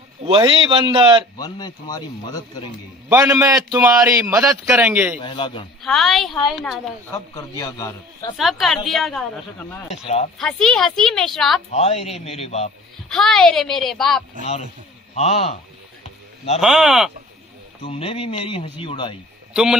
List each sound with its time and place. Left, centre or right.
0.2 s a man's voice: centre
1.4 s speech: centre
3.1 s a man's voice: centre
5.2 s speech: centre
5.8 s a man's voice: centre
10.0 s speech: centre
10.3 s a man's voice: centre
11.7 s speech: centre
13.1 s a man's voice: centre
14.4 s speech: centre
16.6 s a man's voice: centre
17.8 s speech: centre
19.5 s speech: centre